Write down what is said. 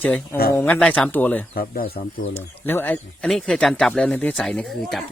ฉยๆโอ้งั้นได้สามตัวเลย ครับได้สามตัวเลย แล้วไอ้อันนี้คืออาจารย์จับแล้วในที่ใส่นี่คือจับ